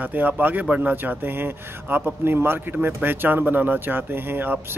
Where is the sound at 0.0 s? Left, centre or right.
Right.